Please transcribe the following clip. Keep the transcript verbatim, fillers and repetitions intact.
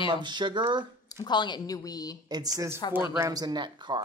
Of sugar. I'm calling it Nui. It says four grams of net carb.